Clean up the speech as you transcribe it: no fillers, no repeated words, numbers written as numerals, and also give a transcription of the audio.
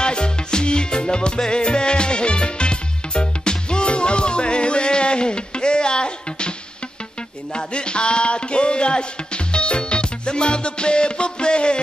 She love a baby, love a baby, yeah. In the arcade, oh gosh, them have the paper play.